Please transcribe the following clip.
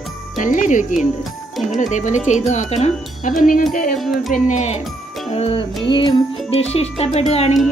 നല്ല രുചിയുണ്ട്. നിങ്ങൾ ഇതേപോലെ ചെയ്ത് നോക്കണം. അപ്പം നിങ്ങൾക്ക് പിന്നെ ഈ ഡിഷ് ഇഷ്ടപ്പെടുകയാണെങ്കിൽ.